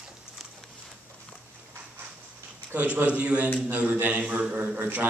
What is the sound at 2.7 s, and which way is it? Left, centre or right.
A man's voice, right.